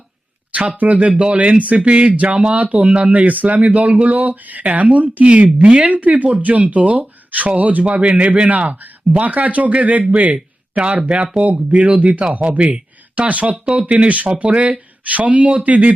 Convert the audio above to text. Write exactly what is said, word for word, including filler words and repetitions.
ছাত্রদের দল এনসিপি, জামাত, অন্যান্য ইসলামী দলগুলো, এমনকি বিএনপি পর্যন্ত সহজভাবে নেবে না, বাঁকা চোখে দেখবে, তার ব্যাপক বিরোধিতা হবে। তা সত্ত্বেও তিনি সফরে সম্মতি।